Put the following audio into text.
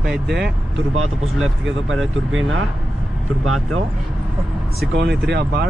5, τουρμπάτο όπως βλέπετε και εδώ πέρα η τουρμπίνα, τουρμπάτο. Σηκώνει 3 μπαρ.